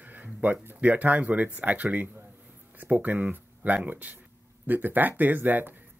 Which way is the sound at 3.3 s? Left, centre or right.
Right.